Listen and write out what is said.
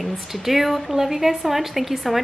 Things to do. I love you guys so much. Thank you so much.